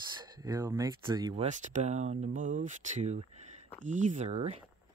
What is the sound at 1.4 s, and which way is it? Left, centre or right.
Speech, right.